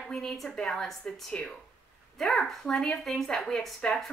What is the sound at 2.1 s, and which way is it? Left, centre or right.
A woman's voice, centre.